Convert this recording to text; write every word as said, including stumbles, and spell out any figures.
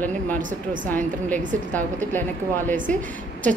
మరుసటి రోజు సాయంత్రం లెగిసి ఇట్లా తాగకపోతే ఇట్లా వెనక్కి వాలేసి.